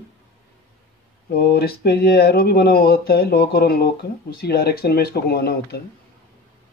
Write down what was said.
और इस पर ये एरो भी बना हुआ होता है लॉक और अनलॉक का, उसी डायरेक्शन में इसको घुमाना होता है।